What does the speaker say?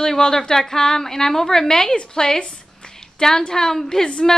JulieWaldorf.com, and I'm over at Maggie's place, downtown Pismo.